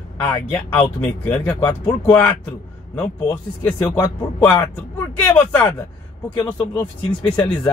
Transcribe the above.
Águia Automecânica 4x4. Não posso esquecer o 4x4. Por quê, moçada? Porque nós somos uma oficina especializada.